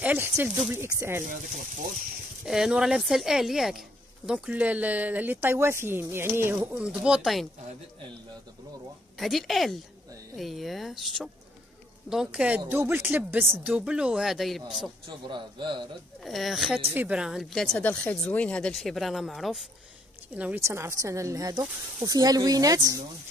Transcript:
L حتى ل double XL. هذيك ال poche. نورا لابسه L ياك؟ donc les tailles وافيين، يعني مضبوطين. هذه L double roi. هذه L، اييه شفتوا، donc ال double تلبس ال double وهذا يلبسوا. الثوب راه بارد. خيط fibré البنات، هذا الخيط زوين، هذا ال fibré راه معروف، أنا وليت تنعرف أنا هادو. وفيها لوينات.